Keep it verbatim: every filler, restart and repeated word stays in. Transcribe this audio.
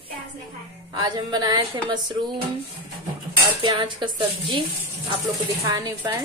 आज हम बनाए थे मशरूम और प्याज का सब्जी, आप लोग को दिखा नहीं पाए।